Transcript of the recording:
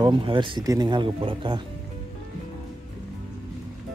Vamos a ver si tienen algo por acá.